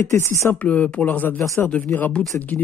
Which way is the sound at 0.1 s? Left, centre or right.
Left.